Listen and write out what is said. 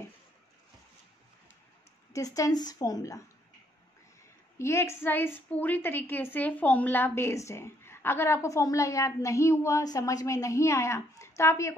Distance formula. ये exercise पूरी तरीके से फॉर्मूला बेस्ड है। अगर आपको फॉर्मूला याद नहीं हुआ, समझ में नहीं आया, तो आप ये